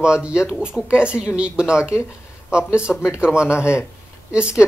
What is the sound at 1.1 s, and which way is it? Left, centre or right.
Speech, left.